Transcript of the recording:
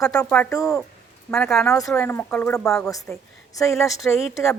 మొక్కతో పాటు మనకు అనవసరమైన మొక్కలు కూడా బాగా వస్తాయి. సో ఇలా స్ట్రైట్గా.